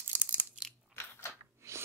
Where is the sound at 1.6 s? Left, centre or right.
Right.